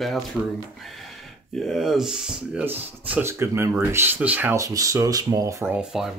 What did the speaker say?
Bathroom. Yes, yes, such good memories. This house was so small for all five.